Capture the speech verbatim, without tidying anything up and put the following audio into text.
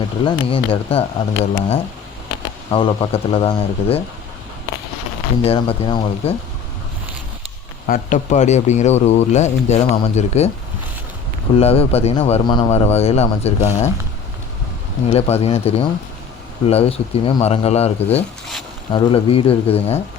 மீட்டரில் நீங்கள் இந்த இடத்த அடைஞ்சிடலாங்க. அவ்வளோ பக்கத்தில் தாங்க இருக்குது. இந்த இடம் பார்த்திங்கன்னா உங்களுக்கு அட்டப்பாடி அப்படிங்கிற ஒரு ஊரில் இந்த இடம் அமைஞ்சிருக்கு. ஃபுல்லாகவே பார்த்திங்கன்னா வருமானம் வர வகையில் அமைச்சிருக்காங்க. நீங்களே பார்த்தீங்கன்னா தெரியும், ஃபுல்லாகவே சுற்றியுமே மரங்களாக இருக்குது. நடுவில் வீடு இருக்குதுங்க.